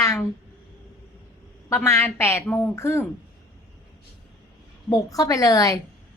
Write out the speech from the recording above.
ง ประมาณ8 โมงครึ่ง บุกเข้าไปเลย